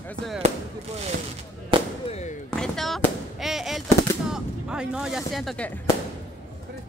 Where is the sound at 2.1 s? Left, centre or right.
Left.